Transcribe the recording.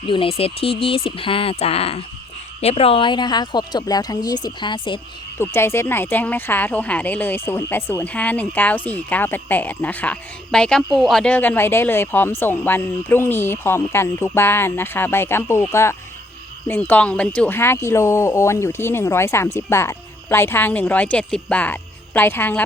อยู่ในเซตที่ 25 จ้า เรียบร้อยนะคะ ครบจบแล้วทั้ง 25 เซต ถูกใจเซตไหนแจ้งแม่ค้าโทรหาได้เลย 0805194988 นะคะ ใบก้ามปูออเดอร์กันไว้ได้เลย พร้อมส่งวันพรุ่งนี้พร้อมกันทุกบ้านนะคะ ใบก้ามปูก็ 1 กล่องบรรจุ 5 กิโลโอนอยู่ที่ 130 บาท ปลายทาง 170 บาท ปลายทางรับ